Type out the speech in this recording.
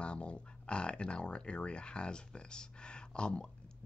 Mammal in our area has this.